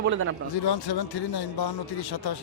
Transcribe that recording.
বলে দেন আপনার। 01739523027।